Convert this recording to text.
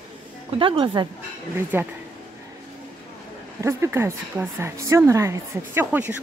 Куда глаза глядят? Разбегаются глаза. Все нравится, все хочешь.